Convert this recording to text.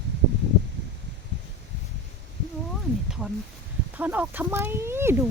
โอ้นี่ถอนออกทำไมดู